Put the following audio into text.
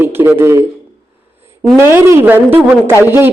இருக்கிறது. நேரில் வந்து உன் கையை